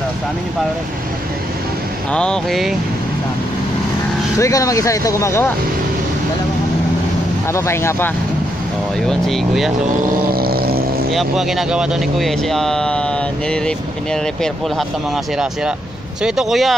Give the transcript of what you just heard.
Sa amin yung power house. Ah, okay. Sa amin. So ikaw na mag-isa ito gumagawa? Dalawa kami. Ah, papahinga pa. Oh, yun si Kuya. So, yan po ang ginagawa doon ni Kuya. Si, nire-repair po lahat ng mga sira-sira. So ito, Kuya,